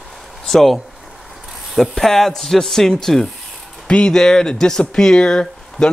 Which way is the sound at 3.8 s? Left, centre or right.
Left.